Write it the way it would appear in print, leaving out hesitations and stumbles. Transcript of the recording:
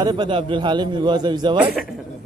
Daripada Abdul Halim wa Zawaj.